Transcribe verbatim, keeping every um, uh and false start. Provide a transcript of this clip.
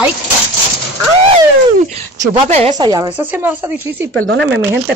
Ay, ay, chúpate esa, y a veces se me hace difícil, perdónenme, mi gente.